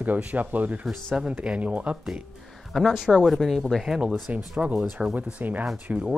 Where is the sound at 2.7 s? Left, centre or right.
Centre.